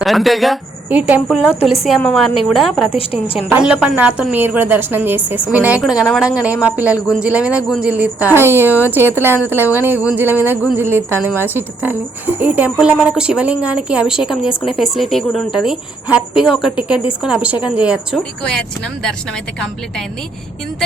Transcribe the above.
అంతేగా. ఈ టెంపుల్లో తులసి అమ్మవారిని కూడా ప్రతిష్ఠించిండ్రు. పనిలో పని నాతో మీరు కూడా దర్శనం చేసేసి. వినాయకుడు కనబడంగానే మా పిల్లలు గుంజీల మీద గుంజీలు తీస్తారు. అయ్యో, చేతులు అందుతలేవు కానీ గుంజీల మీద గుంజీలు తీస్తాను మా చిట్టి తల్లి. ఈ టెంపుల్లో మనకు శివలింగానికి అభిషేకం చేసుకునే ఫెసిలిటీ కూడా ఉంటది. హ్యాపీగా ఒక టికెట్ తీసుకుని అభిషేకం చేయొచ్చు. గుడికి పోయి వచ్చినాం, దర్శనం అయితే కంప్లీట్ అయింది. ఇంత.